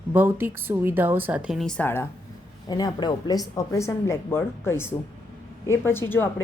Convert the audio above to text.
ભૌતિક સુવિધાઓ સાથેની શાળા, એને આપણે ઓપરેશન બ્લેકબોર્ડ કહીશું. એ પછી જો આપણે.